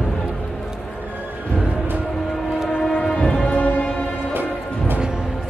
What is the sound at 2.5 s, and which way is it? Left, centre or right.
Train, centre.